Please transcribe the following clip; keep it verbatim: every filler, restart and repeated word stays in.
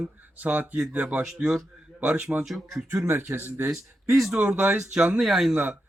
Saat yedide başlıyor. Barış Manço Kültür Merkezi'ndeyiz. Biz de oradayız. Canlı yayınla.